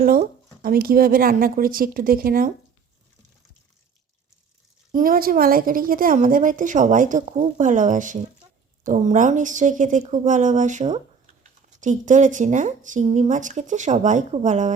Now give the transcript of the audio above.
চলো আমি কিভাবে রান্না করেছি একটু দেখে নাও। চিংড়ি মাছের মালাইকারি খেতে আমাদের বাড়িতে সবাই তো খুব ভালোবাসে, তোমরাও নিশ্চয়ই খেতে খুব ভালোবাসো। ঠিক ধরেছি না? চিংড়ি মাছ খেতে সবাই খুব ভালোবাসে।